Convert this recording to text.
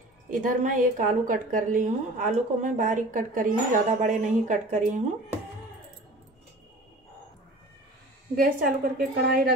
इधर मैं एक आलू कट कर ली हूँ। आलू को मैं बारीक कट करी हूँ, ज़्यादा बड़े नहीं कट करी हूँ। गैस चालू करके कढ़ाई रख।